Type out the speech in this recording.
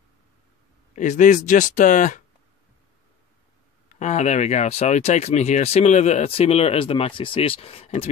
Is this just... there we go. So it takes me here, similar as the MaxiSys. And to